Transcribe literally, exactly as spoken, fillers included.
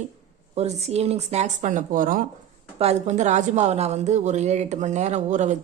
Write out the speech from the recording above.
ஒரு evening snacks பண்ண போகிறோம். இப்போ அதுக்கு வந்து ராஜ்மாவை நான் வந்து ஒரு ஏழு எட்டு மணி நேரம் ஊற வச்சு.